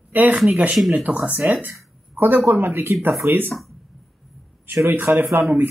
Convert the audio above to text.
איך ניגשים לתוך הסט? קודם כל מדליקים את ה freeze, שלא יתחלף לנו.